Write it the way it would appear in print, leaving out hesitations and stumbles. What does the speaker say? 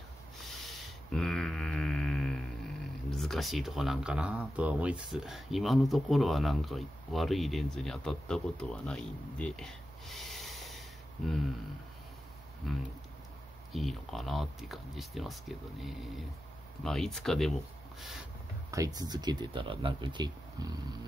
難しいとこなんかなとは思いつつ、今のところはなんか悪いレンズに当たったことはないんで、いいのかなっていう感じしてますけどね。まあ、いつかでも買い続けてたらなんか。